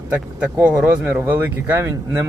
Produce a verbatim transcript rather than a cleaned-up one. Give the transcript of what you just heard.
Так, такого розміру великий камінь не